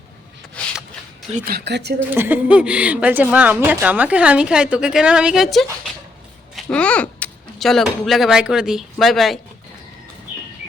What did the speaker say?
তুই তাকাচ্ছে তো। বলছে মা আমি আমাকে হামি খাই, তোকে কেন হামি খাচ্ছে? চলো বুবলাকে বাই করে দিই, বাই বাই।